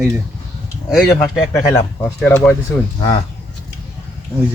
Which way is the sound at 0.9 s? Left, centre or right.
Centre.